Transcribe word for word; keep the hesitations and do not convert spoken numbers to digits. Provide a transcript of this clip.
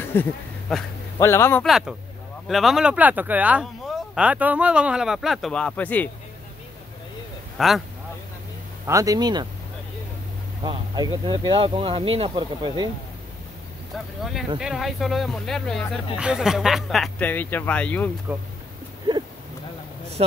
O lavamos platos. Lavamos los platos, ¿ah? Ah, de todos modos vamos a lavar platos, va, pues sí. ¿Ah? ¿A dónde hay mina? Ah, hay que tener cuidado con esas minas porque pues sí. Los frijoles enteros ahí solo de molerlos y hacer pupusas de vuelta. Este bicho payunco.